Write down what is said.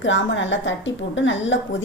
கிராம்பை நல்லா தட்டி போட்டு நல்லா கொதி.